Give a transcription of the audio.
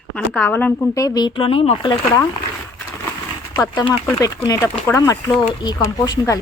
మనం కావాలనుకుంటే వీటిలోనే మొక్కలు కూడా కొత్త మొక్కలు పెట్టుకునేటప్పుడు కూడా మట్టిలో ఈ కంపోస్ట్ని కలిపి.